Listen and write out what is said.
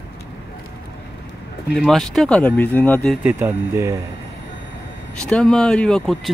で、真下から水が出てたんで、下回りはこっち。